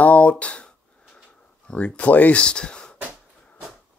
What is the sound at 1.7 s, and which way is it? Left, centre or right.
Speech, centre.